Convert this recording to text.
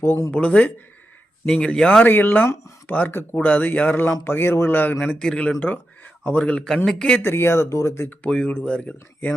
போகும் பொழுது நீங்கள் யாரையெல்லாம் பார்க்கக்கூடாது, யாரெல்லாம் பகைவர்களாக நினைத்தீர்கள் என்றோ அவர்கள் கண்ணுக்கே தெரியாத தூரத்திற்கு போய்விடுவார்கள்.